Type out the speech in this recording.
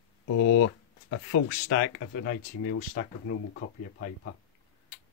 or a full stack of an 80mm stack of normal copier paper.